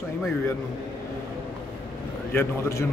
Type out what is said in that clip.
Imaju jednu određenu